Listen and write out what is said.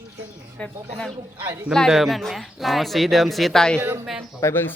แบบอันนั้น เดิมๆ ลายแบบนั้นไหม อ๋อ สีเดิมสีไต เดิมแม่น ไปเบิ่ง